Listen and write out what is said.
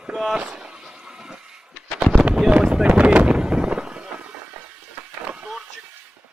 Газ. Є ось такий моторчик.